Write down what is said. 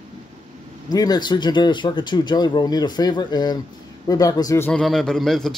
Remix featuring Darius Rucker 2, Jelly Roll, Need a Favor, and we're back with Serious One Time, but made the